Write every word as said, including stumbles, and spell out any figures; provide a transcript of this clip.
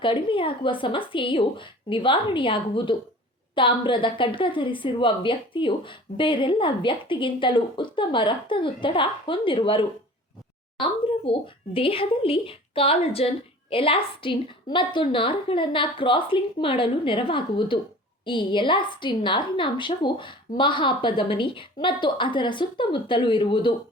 ಕಡಿಮೆಯಾಗುವ ಸಮಸ್ಯೆಯು ನಿವಾರಣೆಯಾಗುವುದು. ತಾಮ್ರದ ಖಡ್ಗ ಧರಿಸಿರುವ ವ್ಯಕ್ತಿಯು ಬೇರೆಲ್ಲ ವ್ಯಕ್ತಿಗಿಂತಲೂ ಉತ್ತಮ ರಕ್ತದೊತ್ತಡ ಹೊಂದಿರುವರು. ತಾಮ್ರವು ದೇಹದಲ್ಲಿ ಕಾಲಜನ್, ಎಲಾಸ್ಟಿನ್ ಮತ್ತು ನಾರುಗಳನ್ನು ಕ್ರಾಸ್ಲಿಂಕ್ ಮಾಡಲು ನೆರವಾಗುವುದು. ಈ ಎಲಾಸ್ಟಿನ್ ನಾರಿನಾಂಶವು ಮಹಾಪಧಮನಿ ಮತ್ತು ಅದರ ಸುತ್ತಮುತ್ತಲೂ ಇರುವುದು.